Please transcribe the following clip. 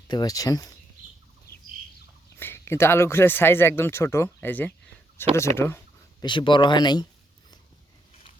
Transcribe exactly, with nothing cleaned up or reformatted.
দেখতে পাচ্ছেন, কিন্তু আলুগুলোর সাইজ একদম ছোট, এই যে ছোট ছোট, বেশি বড় হয় নাই।